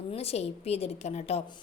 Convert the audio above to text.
ഒന്ന് ഷേപ്പ് ചെയ്തെടുക്കണം കേട്ടോ.